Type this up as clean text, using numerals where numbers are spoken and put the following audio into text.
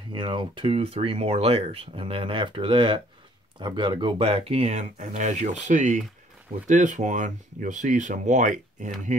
you know, 2-3 more layers. And then after that, I've got to go back in, and as you'll see with this one, you'll see some white in here.